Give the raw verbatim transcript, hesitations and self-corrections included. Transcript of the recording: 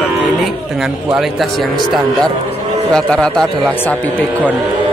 Ini dengan kualitas yang standar, rata-rata adalah sapi pegon.